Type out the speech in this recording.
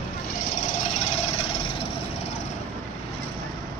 (no speech)